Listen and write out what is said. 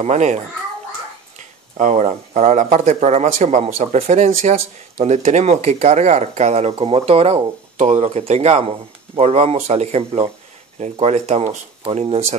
Manera. Ahora, para la parte de programación vamos a preferencias, donde tenemos que cargar cada locomotora o todo lo que tengamos. Volvamos al ejemplo en el cual estamos poniendo en